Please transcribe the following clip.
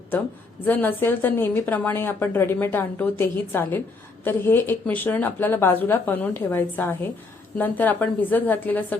उत्तम. जर नसेल तर नेहमीप्रमाणे आपण रेडीमेड आणतो तेही चालेल. तर हे एक मिश्रण आपल्याला बाजूला बनवून ठेवायचं आहे. नंतर आपण भिजत घातलेलं सगळं.